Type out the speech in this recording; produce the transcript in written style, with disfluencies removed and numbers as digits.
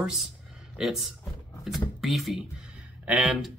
It's beefy. And